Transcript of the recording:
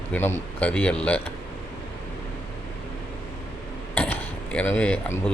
பிணம் கரி அல்ல. எனவே அன்பு.